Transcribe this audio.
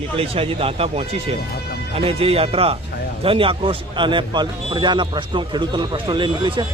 નીકળી છે, આજે દાંતા પહોંચી છે અને જે યાત્રા જન આક્રોશ અને પ્રજાના પ્રશ્નો, ખેડૂતોના પ્રશ્નો લઈ નીકળી છે.